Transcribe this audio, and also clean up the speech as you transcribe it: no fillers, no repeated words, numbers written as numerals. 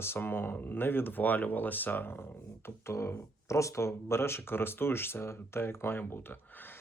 Само, не відвалювалося. Тобто просто береш і користуєшся так, як має бути.